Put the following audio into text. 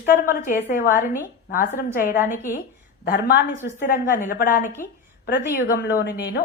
దుష్కర్మలు చేసేవారిని నాశనం చేయడానికి, ధర్మాన్ని సుస్థిరంగా నిలపడానికి ప్రతి యుగంలోని నేను.